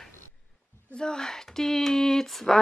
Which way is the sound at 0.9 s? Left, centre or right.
Left.